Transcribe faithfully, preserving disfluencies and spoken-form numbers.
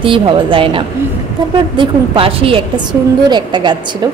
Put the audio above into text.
ভাবা যায় না। তারপর দেখুন পাশেই একটা সুন্দর একটা গাছ ছিল।